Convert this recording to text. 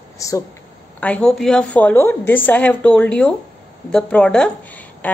So I hope you have followed this. I have told you the product.